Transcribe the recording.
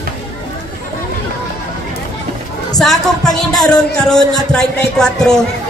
Sa akong pangindaron karon nga 34.